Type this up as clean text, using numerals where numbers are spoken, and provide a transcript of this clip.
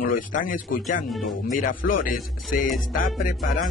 Lo están escuchando, Miraflores se está preparando.